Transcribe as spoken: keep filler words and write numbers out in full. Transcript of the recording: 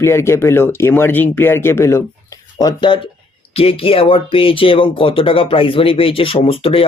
Player কে পেলো, emerging player কে পেলো, অর্থাৎ কে কী অ্যাওয়ার্ড পেয়েছে এবং কত টাকা প্রাইজ মানি পেয়েছে, সমস্তটাই।